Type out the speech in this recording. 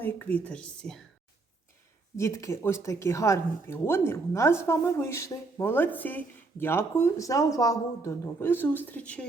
Квіточці. Дітки, ось такі гарні піони у нас з вами вийшли. Молодці! Дякую за увагу. До нових зустрічей!